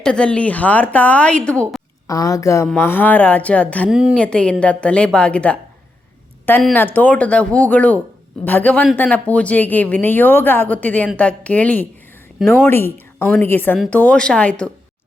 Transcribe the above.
ಬೆಟ್ಟದಲ್ಲಿ ಹಾರ್ತಾ ಇದ್ವು. ಆಗ ಮಹಾರಾಜ ಧನ್ಯತೆಯಿಂದ ತಲೆಬಾಗಿದ. ತನ್ನ ತೋಟದ ಹೂಗಳು ಭಗವಂತನ ಪೂಜೆಗೆ ವಿನಿಯೋಗ ಆಗುತ್ತಿದೆ ಅಂತ ಕೇಳಿ ನೋಡಿ ಅವನಿಗೆ ಸಂತೋಷ ಆಯಿತು.